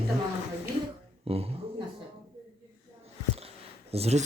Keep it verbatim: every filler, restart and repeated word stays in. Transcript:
Маломобільних Угу. груп населення. Зрозуміло.